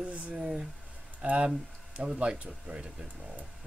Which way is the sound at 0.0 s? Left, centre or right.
Right.